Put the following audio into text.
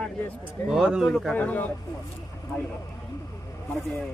గోధుమలు ఇంకా. మనకి.